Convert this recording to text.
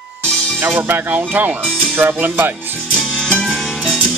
Now we're back on toner, treble and bass.